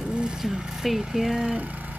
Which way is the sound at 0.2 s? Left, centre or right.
Centre.